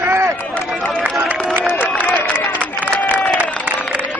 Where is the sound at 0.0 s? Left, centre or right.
Right.